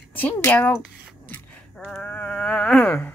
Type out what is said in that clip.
请讲哦。